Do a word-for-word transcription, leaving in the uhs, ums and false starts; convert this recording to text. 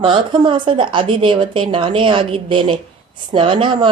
ಮಾಘ ಮಾಸದ ಅಧಿದೇವತೆ ನಾನೇ ಆಗಿದ್ದೇನೆ. ಸ್ನಾನ.